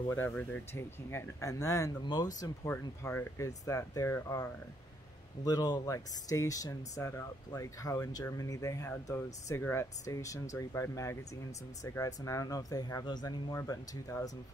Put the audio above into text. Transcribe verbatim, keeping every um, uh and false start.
Whatever they're taking. And, and then the most important part is that there are little like stations set up, like how in Germany they had those cigarette stations where you buy magazines and cigarettes, and I don't know if they have those anymore, but in two thousand